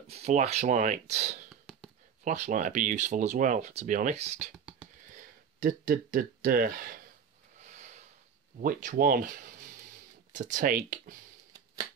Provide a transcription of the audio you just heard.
Flashlight. Flashlight would be useful as well, to be honest. Duh, duh, duh, duh. Which one to take?